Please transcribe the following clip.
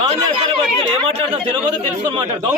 ఏం మాట్లాడతాం తెలియదు, తెలుసుకొని మాట్లాడు.